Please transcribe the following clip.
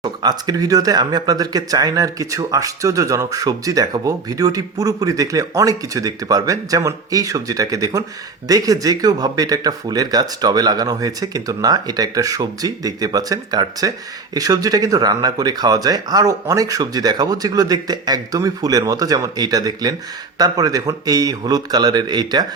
আজকের ভিডিওতে আমি আপনাদেরকে চায়নার কিছু আশ্চর্যজনক সবজি দেখাবো। ভিডিওটি পুরোপুরি দেখলে অনেক কিছু দেখতে পারবেন। যেমন এই সবজিটাকে দেখুন, দেখে যে কেউ ভাববে এটা একটা ফুলের গাছ টবে লাগানো হয়েছে, কিন্তু না, এটা একটা সবজি। দেখতে পাচ্ছেন কাটছে। এই সবজিটা কিন্তু রান্না করে খাওয়া যায়। আরও অনেক সবজি দেখাবো যেগুলো দেখতে একদমই ফুলের মতো, যেমন এইটা দেখলেন। তারপরে দেখুন এই হলুদ কালারের এইটা।